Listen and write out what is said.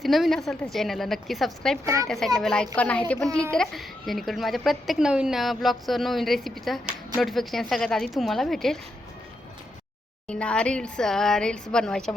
नवीन असेल तर चॅनलला नक्की सबस्क्राईब करा. त्या साईडला बेल आयकॉन आहे, ते पण क्लिक करा, जेणेकरून माझ्या प्रत्येक नवीन ब्लॉगचं, नवीन रेसिपीचं नोटिफिकेशन सगळ्यात आधी तुम्हाला भेटेल. ना रील्स बनवायच्या.